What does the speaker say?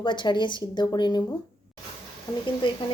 ছাড়িয়ে সিদ্ধ করে নেব। আমি কিন্তু এখানে।